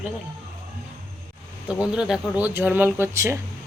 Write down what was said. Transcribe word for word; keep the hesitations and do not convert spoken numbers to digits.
তো বন্ধুরা দেখো, রোদ ঝলমল করছে।